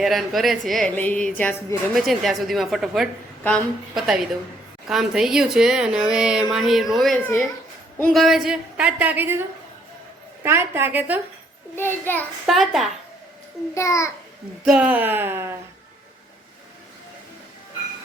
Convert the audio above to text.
હેરાન કરે છે, એટલે એ જ્યાં સુધી રમે છે ને ત્યાં સુધીમાં ફટોફટ કામ પતાવી દઉં. કામ થઈ ગયું છે અને હવે માહી રોવે છે, ઊંઘ આવે છે. ટાટા કહી દેતો, ટાટા કે તો તાતા દા.